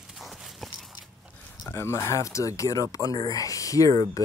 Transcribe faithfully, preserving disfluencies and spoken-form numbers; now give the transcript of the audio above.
I'm gonna have to get up under here a bit.